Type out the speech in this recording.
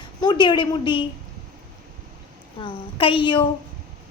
മുടി എവിടെ? മുടി. ആ, കയ്യോ?